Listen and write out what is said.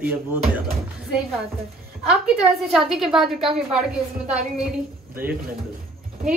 है बहुत ज्यादा। सही बात है। आपकी तरह से शादी के बाद भी काफी बढ़ गई जिम्मेदारी मेरी। देख लेंगे। मेरी।